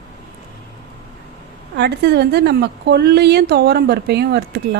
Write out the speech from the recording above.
அடுத்தது வந்து நம்ம கொள்ளையும் துவரம் பருப்பையும் வறுத்துக்கலாம்.